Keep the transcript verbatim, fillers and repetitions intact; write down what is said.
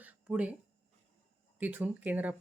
पुढे तिथून केंद्रा.